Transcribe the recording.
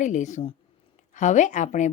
લઈશું. હવે આપણે.